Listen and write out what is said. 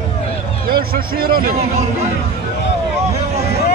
Gdje Šeširani?